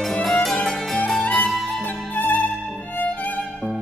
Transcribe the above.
(no speech)